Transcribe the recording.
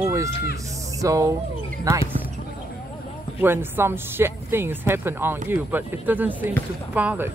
Always be so nice when some shit things happen on you, but it doesn't seem to bother.